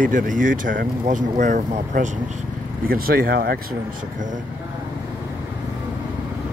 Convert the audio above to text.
He did a U-turn, wasn't aware of my presence. You can see how accidents occur.